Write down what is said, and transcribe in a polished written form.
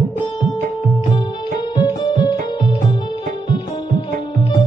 (no speech)